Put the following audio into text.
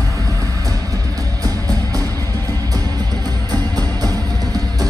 (no speech)